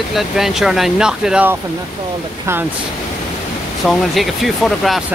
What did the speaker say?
Little adventure, and I knocked it off, and that's all that counts. So I'm going to take a few photographs.